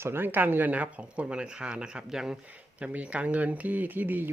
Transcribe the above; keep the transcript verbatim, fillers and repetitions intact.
ส่วนด้านการเงินนะครับของคนวันอังคารนะครับยังยังมีการเงินที่ที่ดีอยู่